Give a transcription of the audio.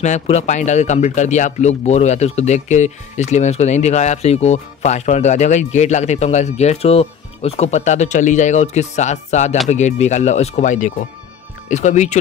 मैं पूरा पानी डाल के कंप्लीट कर दिया, आप लोग बोर हो जाते हो उसको देख के, इसलिए मैं उसको नहीं दिखाया। आप सभी को फास्ट फॉरवर्ड दिखा दिया। गाइस गेट लगा देखता हूँ गाइस, गेट तो उसको पता तो चल ही जाएगा। उसके साथ साथ यहाँ पे गेट भी निकाल लो इसको भाई देखो, इसको भी।